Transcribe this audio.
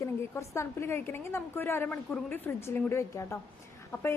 കുറച്ച് തണുപ്പിൽ കഴിക്കണമെങ്കിൽ നമുക്കൊരു അരമണിക്കൂറും കൂടി ഫ്രിഡ്ജിലും കൂടി വെക്കാം കേട്ടോ. അപ്പോൾ.